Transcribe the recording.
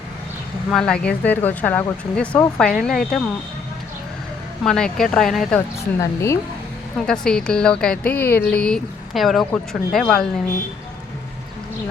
మా లగేజ్ దగ్గరికి వచ్చి అలా కూర్చుంది. సో ఫైనల్లీ అయితే మన ఎక్కే ట్రైన్ అయితే వచ్చిందండి. ఇంకా సీట్లలోకి అయితే వెళ్ళి ఎవరో కూర్చుంటే వాళ్ళని.